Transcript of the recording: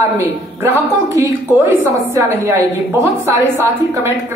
में ग्राहकों की कोई समस्या नहीं आएगी। बहुत सारे साथी कमेंट।